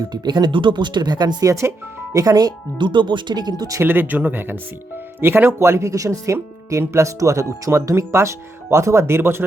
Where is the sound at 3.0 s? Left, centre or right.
Right.